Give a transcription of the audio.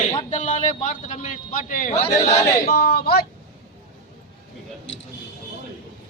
వర్ధిల్లాలి భారత communist party. జిందాబాద్.